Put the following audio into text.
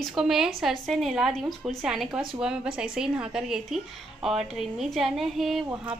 इसको मैं सर से नहला दी हूँ स्कूल से आने के बाद। सुबह में बस ऐसे ही नहा कर गई थी और ट्रेन में जाना है वहाँ।